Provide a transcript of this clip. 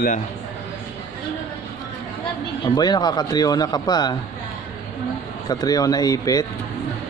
Aba yun, nakakatriona ka pa. Catriona ipit.